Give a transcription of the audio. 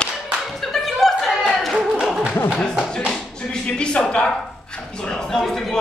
Żebyś nie pisał taki głosem! Żebyś nie pisał tak, znowu tym głosem.